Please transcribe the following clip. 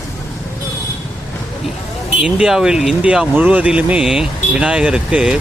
India முழுவதிலுமே விநாயகருக்கு